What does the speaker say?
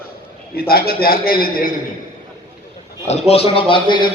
ಈ ತಾಕತ್ತು ಯಾರ ಕೈಲಿ ಅಂತ ಹೇಳಿ ನೀವು. ಅದಕ್ಕೋಸ್ಕರ ನಾವು ಭಾರತೀಯ ಜನತಾ.